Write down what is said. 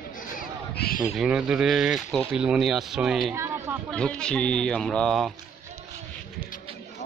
ধীরে ধীরে কপিলমুনি আশ্রমে ঢুকছি আমরা।